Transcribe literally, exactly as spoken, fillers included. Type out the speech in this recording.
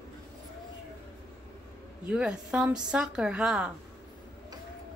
You're a thumb sucker, huh?